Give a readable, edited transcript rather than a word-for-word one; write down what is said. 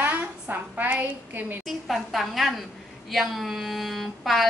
Sampai ke tantangan yang paling.